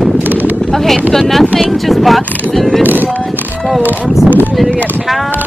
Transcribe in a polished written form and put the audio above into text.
Okay, so nothing, just boxes in this one. Oh, I'm so scared to get out.